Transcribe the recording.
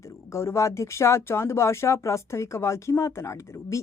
ಗೌರವಾಧ್ಯಕ್ಷ ಚಾಂದ್ ಬಾಷಾ ಪ್ರಾಸ್ತಾವಿಕವಾಗಿ ಮಾತನಾಡಿದರು. ಬಿ.